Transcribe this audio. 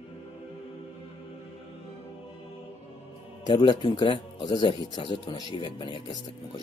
Területünkre az 1750-es években érkeztek meg a